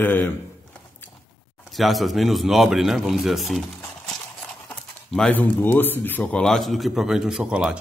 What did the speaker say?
Entre aspas, menos nobre, né? Vamos dizer assim. Mais um doce de chocolate do que propriamente um chocolate.